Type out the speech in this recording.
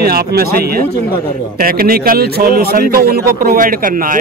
आप में से ही है। टेक्निकल सॉल्यूशन तो उनको प्रोवाइड करना है।